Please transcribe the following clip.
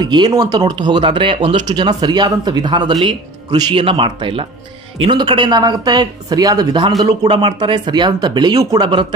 ಏನು ಅಂತ ನೋಡ್ತಾ ಹೋಗೋದಾದ್ರೆ, ಒಂದಷ್ಟು ಜನ ಸರಿಯಾದಂಥ ವಿಧಾನದಲ್ಲಿ ಕೃಷಿಯನ್ನ ಮಾಡ್ತಾ ಇಲ್ಲ. ಇನ್ನೊಂದು ಕಡೆ ಏನಾಗುತ್ತೆ, ಸರಿಯಾದ ವಿಧಾನದಲ್ಲೂ ಕೂಡ ಮಾಡ್ತಾರೆ, ಸರಿಯಾದಂಥ ಬೆಳೆಯೂ ಕೂಡ ಬರುತ್ತೆ.